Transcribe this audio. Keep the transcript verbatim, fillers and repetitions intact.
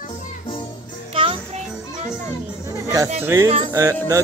Catherine Natalie. Catherine, uh, no.